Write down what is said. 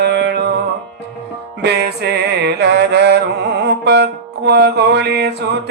ಬೆಸೆಲದನು ಪಕ್ವಗೊಳಿಸುತ್ತೆ.